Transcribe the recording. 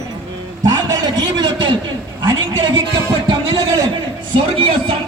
താങ്കളുടെ ജീവിതത്തിൽ അനുഗ്രഹിക്കപ്പെട്ട നിലകളിൽ സ്വർഗീയ.